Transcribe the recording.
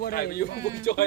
บ่ได้ ไปอยู่บุญจอย